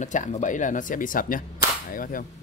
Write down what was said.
Nó chạm vào bẫy là nó sẽ bị sập nhá. Đấy, có thấy không?